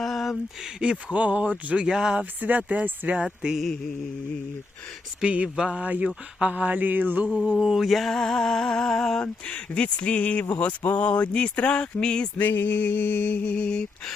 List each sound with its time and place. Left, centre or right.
0.0 s a sound: centre
0.8 s speech: centre
1.9 s speech: centre
2.4 s speech: right
3.4 s speech: centre
5.2 s speech: centre
7.6 s a sound: centre
9.2 s speech: centre
12.4 s speech: left; by 14.1 s centre